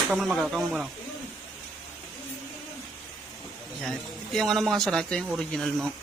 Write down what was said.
Kamu magalaw, kamu magalaw. Yan. Ito yung ano mga sir, ito yung original mo.